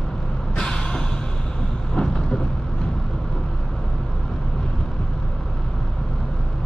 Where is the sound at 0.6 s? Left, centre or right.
Centre.